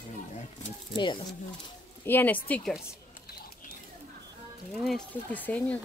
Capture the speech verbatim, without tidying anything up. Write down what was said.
Mírenlos. Y en stickers. Miren estos diseños.